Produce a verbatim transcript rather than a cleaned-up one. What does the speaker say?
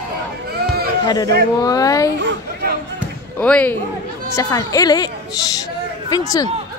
Headed away. Oi. Stefan Ilic. Vincent.